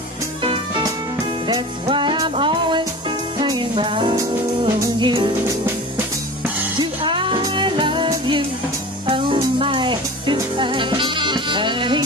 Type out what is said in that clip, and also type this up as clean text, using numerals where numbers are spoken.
That's why I'm always hanging round you. Do I love you? Oh my, do I? Honey.